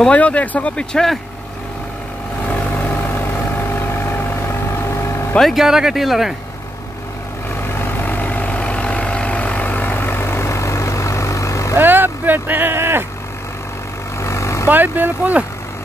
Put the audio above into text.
तो भाई वो देख सको पीछे भाई 11 के टीलर हैं। ए बेटे भाई बिल्कुल।